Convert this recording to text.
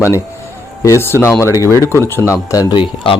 అని యేసునామములో అడిగి వేడుకొనుచున్నాం తండ్రి.